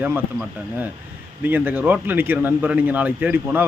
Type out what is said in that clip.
ஏமாற்ற மாட்டாங்க. நீங்கள் இந்த ரோட்டில் நிற்கிற நண்பரை நீங்கள் நாளைக்கு தேடி போனால்.